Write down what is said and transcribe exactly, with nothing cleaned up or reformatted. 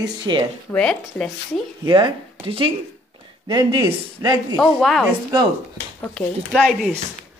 This here. Wait, let's see. Here, teaching. Then this, like this. Oh, wow. Let's go. Okay. To try this.